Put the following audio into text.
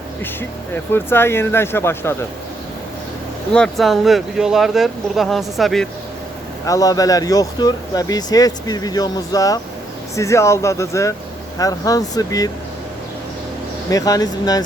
Fırça yenidən işə başladı. Bunlar canlı videolardır. Burada hansısa bir əlavələr yoxdur və biz heç bir videomuzda sizi aldadıcı hər hansı bir mexanizmlə.